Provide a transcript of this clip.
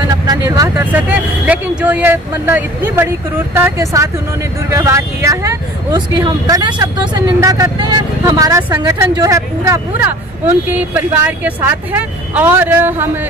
अपना निर्वाह कर सके। लेकिन जो ये मतलब इतनी बड़ी क्रूरता के साथ उन्होंने दुर्व्यवहार किया है, उसकी हम कड़े शब्दों से निंदा करते हैं। हमारा संगठन जो है पूरा पूरा उनके परिवार के साथ है और हम।